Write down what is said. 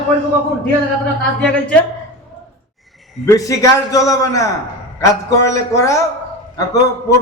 করবো কখন? ঠিকাদার এতটা কাজ দিয়ে গেছে। বেশি গাছ জ্বলাবে না, কাজ করালে করাও এত।